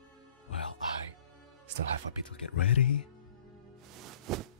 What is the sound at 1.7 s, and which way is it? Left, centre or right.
Speech, right.